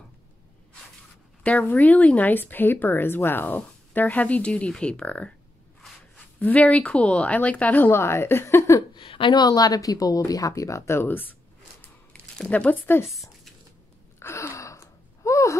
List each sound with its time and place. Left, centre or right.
1.4 s speech: left
6.4 s speech: left
8.0 s speech: left
8.5 s speech: left
9.5 s a woman's voice: left
10.9 s speech: left
12.1 s a sound: left
14.2 s a sound: left